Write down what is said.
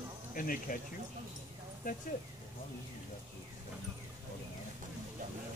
And they catch you. That's it.